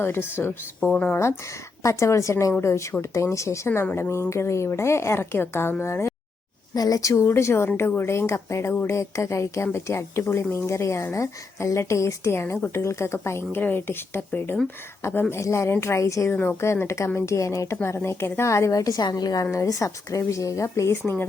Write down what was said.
ഒരു സ്പൂണോളം പച്ച വെളിച്ചെണ്ണയും കൂടി ഒഴിച്ച് കൊടുത്തതിന് ശേഷം നമ്മുടെ മീൻകറി ഇവിടെ ഇറക്കി വെക്കാവുന്നതാണ്. നല്ല ചൂട് ചോറിന്റെ കൂടെയും കപ്പയുടെ കൂടെയൊക്കെ കഴിക്കാൻ പറ്റിയ അടിപൊളി മീൻകറിയാണ്. നല്ല ടേസ്റ്റിയാണ്. കുട്ടികൾക്കൊക്കെ ഭയങ്കരമായിട്ട് ഇഷ്ടപ്പെടും. അപ്പം എല്ലാവരും ട്രൈ ചെയ്ത് നോക്കുക. എന്നിട്ട് കമൻറ്റ് ചെയ്യാനായിട്ട് മറന്നേക്കരുത്. ആദ്യമായിട്ട് ചാനൽ കാണുന്നവർ സബ്സ്ക്രൈബ് ചെയ്യുക പ്ലീസ്. നിങ്ങളുടെ